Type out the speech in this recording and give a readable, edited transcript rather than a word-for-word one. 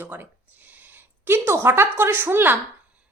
করে। কিন্তু হঠাৎ করে শুনলাম।